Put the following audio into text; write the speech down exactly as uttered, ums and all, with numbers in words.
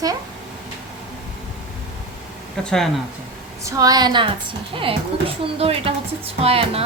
এটা ছয় আনা আছে। ছয় আনা আছে, হ্যাঁ, খুবই সুন্দর। এটা হচ্ছে ছয় আনা।